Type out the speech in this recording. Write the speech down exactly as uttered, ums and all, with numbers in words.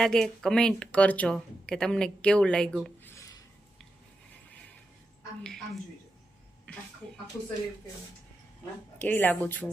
લાગે કમેન્ટ કરજો કે તમને કેવું લાગ્યું. આમ આમ જોઈજો, આખું આખું શરીર ફેરવો. કેવી લાગુ છું?